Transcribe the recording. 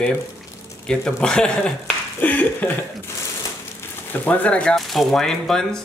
Babe, get the bun. The buns that I got, Hawaiian buns.